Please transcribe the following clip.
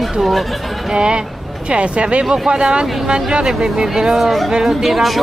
Tu, cioè, se avevo qua davanti il mangiare ve lo tiravo.